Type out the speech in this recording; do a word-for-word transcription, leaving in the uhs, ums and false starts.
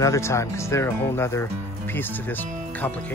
Another time, because they're a whole nother piece to this complication.